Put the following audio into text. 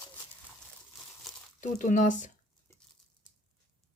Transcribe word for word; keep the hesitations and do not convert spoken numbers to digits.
Тут у нас.